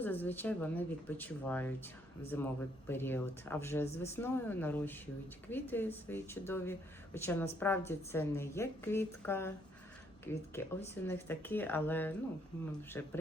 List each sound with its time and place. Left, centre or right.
0.0 s speech: centre